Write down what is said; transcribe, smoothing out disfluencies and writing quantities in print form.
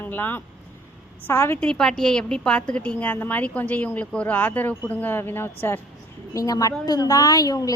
சாவித்ரி பாட்டியை எப்படி பார்த்துக்கிட்டீங்க, அந்த மாதிரி கொஞ்சம் இவங்களுக்கு ஒரு ஆதரவு கொடுங்க வினோத் சார். நீங்கள் மட்டும்தான் இவங்களுக்கு.